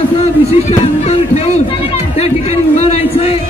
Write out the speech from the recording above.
असं विशिष्ट अंतर ठेवून त्या ठिकाणी उभं राहायचंय.